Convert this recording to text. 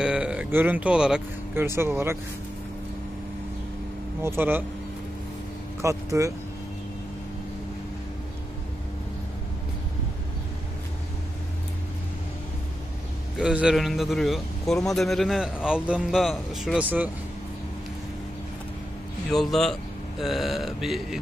Görüntü olarak, görsel olarak motora kattığı gözler önünde duruyor. Koruma demirini aldığımda şurası yolda bir